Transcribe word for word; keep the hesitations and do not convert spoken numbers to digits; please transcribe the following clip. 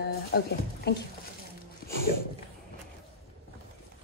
Okay, thank you.